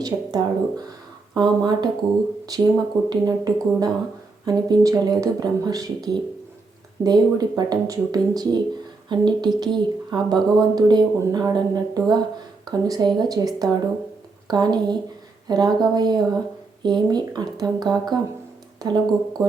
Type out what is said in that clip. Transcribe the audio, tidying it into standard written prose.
చెప్తాడు. ఆ మాటకు చీమ కుట్టినట్టు కూడా అనిపించలేదు బ్రహ్మర్షికి. దేవుడి పటం చూపించి అన్నిటికీ ఆ భగవంతుడే ఉన్నాడన్నట్టుగా కనుసైగ చేస్తాడు. కానీ రాఘవయ్య ఏమీ అర్థంకాక తలగొక్కుని.